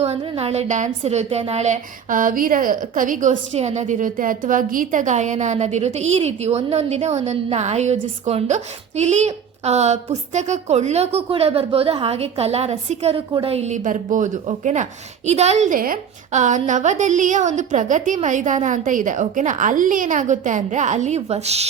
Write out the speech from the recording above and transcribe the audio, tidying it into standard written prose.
ಅಂದರೆ ನಾಳೆ ಡ್ಯಾನ್ಸ್ ಇರುತ್ತೆ, ನಾಳೆ ವೀರ ಕವಿಗೋಷ್ಠಿ ಅನ್ನೋದಿರುತ್ತೆ ಅಥವಾ ಗೀತ ಗಾಯನ ಅನ್ನೋದಿರುತ್ತೆ. ಈ ರೀತಿ ಒಂದೊಂದು ದಿನ ಒಂದೊಂದನ್ನ ಆಯೋಜಿಸ್ಕೊಂಡು ಇಲ್ಲಿ ಪುಸ್ತಕ ಕೊಳ್ಳೋಕ್ಕೂ ಕೂಡ ಬರ್ಬೋದು, ಹಾಗೆ ಕಲಾ ರಸಿಕರು ಕೂಡ ಇಲ್ಲಿ ಬರ್ಬೋದು, ಓಕೆನಾ? ಇದಲ್ಲದೆ ನವದೆಹಲಿಯ ಒಂದು ಪ್ರಗತಿ ಮೈದಾನ ಅಂತ ಇದೆ, ಓಕೆನಾ? ಅಲ್ಲಿ ಏನಾಗುತ್ತೆ ಅಂದರೆ ಅಲ್ಲಿ ವರ್ಷ.